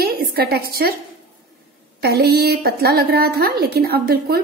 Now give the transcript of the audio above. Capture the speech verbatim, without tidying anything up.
इसका टेक्सचर पहले ये पतला लग रहा था, लेकिन अब बिल्कुल।